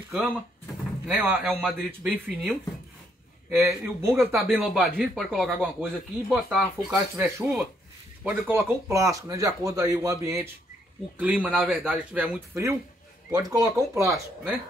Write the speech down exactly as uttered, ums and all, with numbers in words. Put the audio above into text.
Cama, né? É um madeirite bem fininho. É, e o bom é que ele tá bem lombadinho, pode colocar alguma coisa aqui e botar, se o caso tiver chuva, pode colocar um plástico, né? De acordo aí o ambiente, o clima, na verdade, estiver muito frio, pode colocar um plástico, né?